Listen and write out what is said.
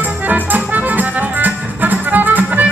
(no speech)